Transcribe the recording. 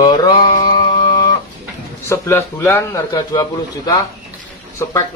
Doro 11 bulan harga 20 juta, spek.